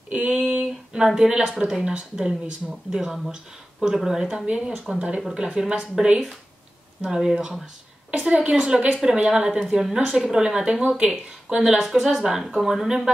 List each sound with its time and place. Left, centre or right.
0.3 s a sound: right
0.9 s a woman's voice: centre
3.8 s a woman's voice: centre
4.9 s a woman's voice: right
8.1 s a woman's voice: right